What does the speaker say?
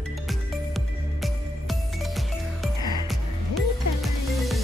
ね、かわいい。